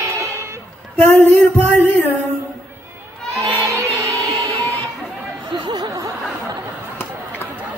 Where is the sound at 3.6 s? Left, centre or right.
Right.